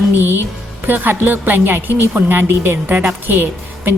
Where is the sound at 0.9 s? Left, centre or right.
Right.